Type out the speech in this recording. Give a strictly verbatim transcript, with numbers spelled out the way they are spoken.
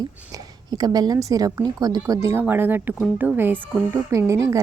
ఇక బెల్లం సిరప్ని కొద్ది కొద్దిగా వడగట్టుకుంటూ వేసుకుంటూ పిండిని.